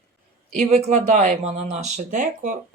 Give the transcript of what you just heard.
І викладаємо на наше деко.